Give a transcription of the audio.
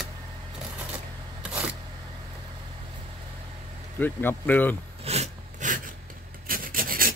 Tuyết ngập đường.